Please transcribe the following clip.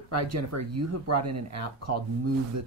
All right, Jennifer, you have brought in an app called Move the